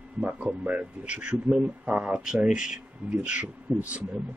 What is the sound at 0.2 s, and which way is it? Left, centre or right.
Speech, right.